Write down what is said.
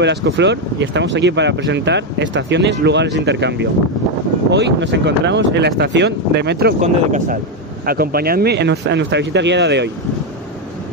Velasco Flor y estamos aquí para presentar estaciones, lugares de intercambio. Hoy nos encontramos en la estación de metro Conde de Casal. Acompañadme en nuestra visita guiada de hoy.